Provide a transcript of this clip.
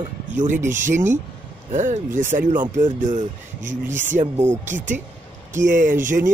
Il y aurait des génies. Hein? Je salue l'ampleur de Lucien Bokité, qui est ingénieur.